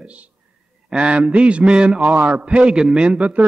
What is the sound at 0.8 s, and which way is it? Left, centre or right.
Speech, right.